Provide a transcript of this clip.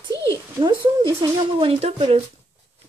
Sí, no es un diseño muy bonito, pero es